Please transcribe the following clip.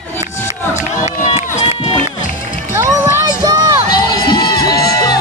Go Elijah!